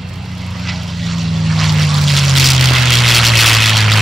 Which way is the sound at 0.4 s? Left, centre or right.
Centre.